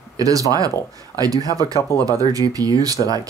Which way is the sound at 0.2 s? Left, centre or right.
Right.